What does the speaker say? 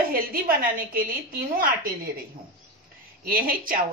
Healthy बनाने के लिए तीनों आटे ले रही हूँ। ये है चावल।